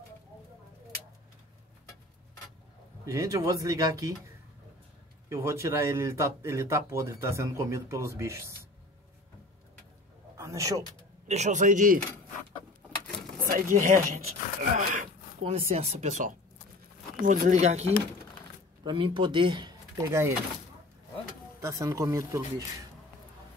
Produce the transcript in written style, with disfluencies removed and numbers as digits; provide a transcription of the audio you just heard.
Gente, eu vou desligar aqui. Eu vou tirar ele, ele tá podre, ele tá sendo comido pelos bichos. Ah, deixa eu sair de ré, gente. Com licença, pessoal. Vou desligar aqui pra mim poder pegar ele. Tá sendo comido pelo bicho.